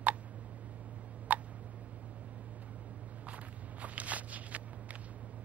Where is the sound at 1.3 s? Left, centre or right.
Right.